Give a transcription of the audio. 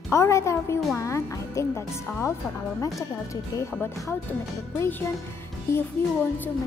Alright everyone, I think that's all for our material today about how to make the question if we want to make.